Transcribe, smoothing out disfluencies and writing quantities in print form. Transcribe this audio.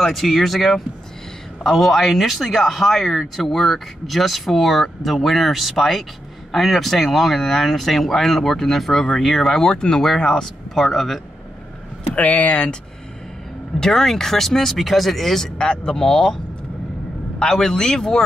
Like 2 years ago. Well, I initially got hired to work just for the winter spike. I ended up staying longer than that. I ended up working there for over a year, but I worked in the warehouse part of it. And during Christmas, because it is at the mall, I would leave work.